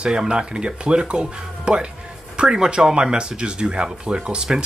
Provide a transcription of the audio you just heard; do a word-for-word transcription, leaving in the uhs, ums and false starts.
Say I'm not going to get political, but pretty much all my messages do have a political spin.